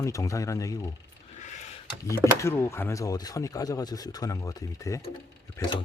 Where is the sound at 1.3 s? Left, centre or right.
Left.